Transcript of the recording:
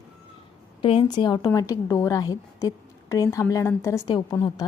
ट्रेनचे automatic door आहेत, ते ट्रेन थांबल्यानंतरच ते ओपन होतात.